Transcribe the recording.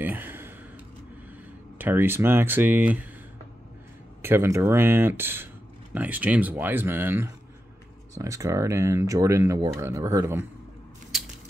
Tyrese Maxey, Kevin Durant. Nice. James Wiseman. It's a nice card. And Jordan Nwora. Never heard of him.